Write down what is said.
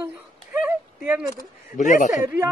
Diyemedim. Neyse, Buraya bakın. Rüya.